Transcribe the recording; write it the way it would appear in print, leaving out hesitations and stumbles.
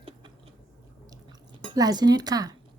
หลายชนิดค่ะ